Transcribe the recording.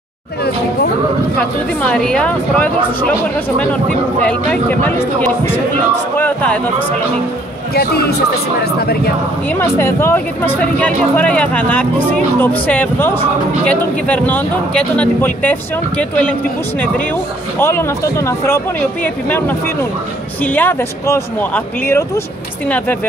Κατούδη Μαρία, πρόεδρος του Συλλόγου Εργαζομένων Δήμου Δέλτα και μέλος του Γενικού Συμβουλίου της ΠΟΕ-ΟΤΑ, εδώ Θεσσαλονίκη. Γιατί είσαστε σήμερα στην απεργία; Είμαστε εδώ γιατί μας φέρει για άλλη μια φορά η αγανάκτηση, το ψεύδος και των κυβερνώντων και των αντιπολιτεύσεων και του ελεγκτικού συνεδρίου, όλων αυτών των ανθρώπων οι οποίοι επιμένουν να αφήνουν χιλιάδες κόσμο απλήρωτους στην αβεβαιότητα.